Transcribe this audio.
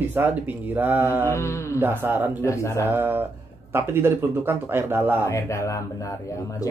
Bisa di pinggiran, dasaran juga bisa. Tapi tidak diperuntukkan untuk air dalam. Air dalam benar ya. Gitu.